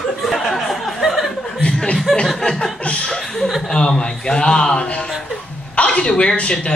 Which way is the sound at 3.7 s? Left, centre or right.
Left.